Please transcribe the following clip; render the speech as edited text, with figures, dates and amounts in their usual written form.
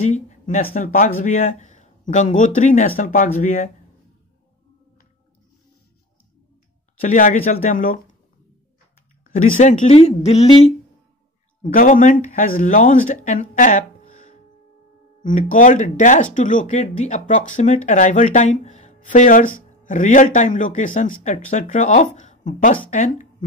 National parks भी है, Gangotri national parks भी है। चलिए आगे चलते हैं हम लोग। Recently Delhi government has launched an app called Dash to locate the approximate arrival time, fares, real time locations etcetera of bus and